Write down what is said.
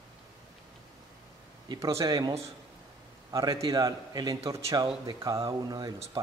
Y procedemos a retirar el entorchado de cada uno de los palos.